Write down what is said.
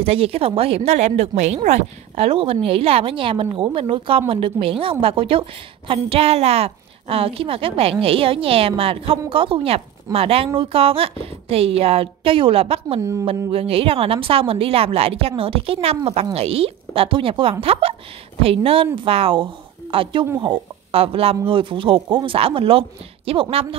Tại vì cái phần bảo hiểm đó là em được miễn rồi. Lúc mà mình nghỉ làm ở nhà mình ngủ mình nuôi con mình được miễn ông bà cô chú. Thành ra là khi mà các bạn nghỉ ở nhà mà không có thu nhập mà đang nuôi con á, thì cho dù là bắt mình nghĩ rằng là năm sau mình đi làm lại đi chăng nữa, thì cái năm mà bạn nghỉ và thu nhập của bạn thấp á, thì nên vào chung hộ làm người phụ thuộc của ông xã mình luôn, chỉ một năm.